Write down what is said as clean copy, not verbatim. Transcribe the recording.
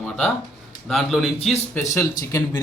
అనమాట. దాంట్లో నుంచి స్పెషల్ చికెన్.